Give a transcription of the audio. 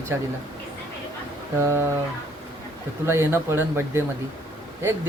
बिचारीला. तर तुला येणं पडन बड्डेमध्ये एक.